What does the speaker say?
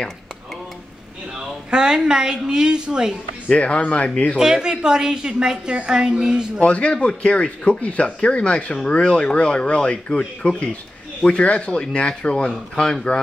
Homemade muesli. Yeah, homemade muesli. Everybody should make their own muesli. I was going to put Kerry's cookies up. Kerry makes some really, really, really good cookies, which are absolutely natural and homegrown.